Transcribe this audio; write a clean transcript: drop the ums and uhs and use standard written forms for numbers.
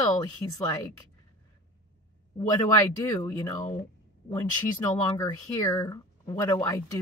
He's like, what do I do? You know, when she's no longer here, what do I do?